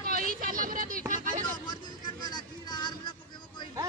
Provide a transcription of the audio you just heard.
କହି ସାରିଲା ପରେ ଦୁଇଥର।